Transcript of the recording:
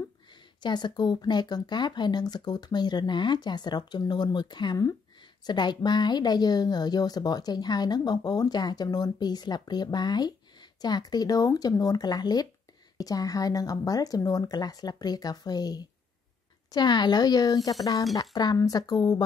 ចាសាគូភ្នែកកង្កែបហើយនិងសាគូធ្មេញរណាចាសរុបចំនួន1ខាំសណ្តែកបាយដែលយើងយកសបកចេញហើយហ្នឹងបងប្អូនចាចំនួន2ស្លាបព្រាបាយចាខ្ទិះដូងចំនួនកន្លះលីត្រចាហើយនិងអំបិលចំនួនកន្លះស្លាបព្រាកាហ្វេចាឥឡូវយើងចាប់ផ្ដើមដាក់ត្រាំសាគូ។